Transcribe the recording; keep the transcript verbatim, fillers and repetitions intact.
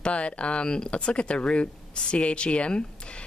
But um, let's look at the root C H E M.